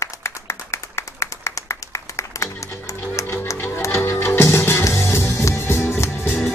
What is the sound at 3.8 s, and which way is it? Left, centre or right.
Music, left.